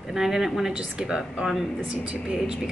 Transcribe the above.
And I didn't want to just give up on this YouTube page.